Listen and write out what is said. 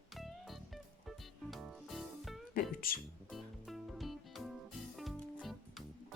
Ve 3.